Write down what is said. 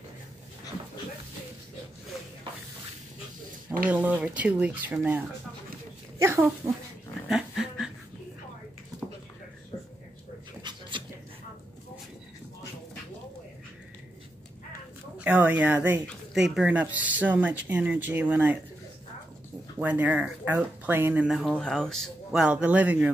A little over 2 weeks from now. Oh yeah, they burn up so much energy when they're out playing in the whole house. Well, the living room.